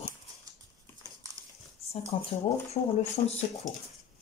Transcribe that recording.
50 € pour le fonds de secours.